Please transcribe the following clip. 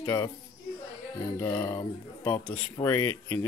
Stuff, and about to spray it, and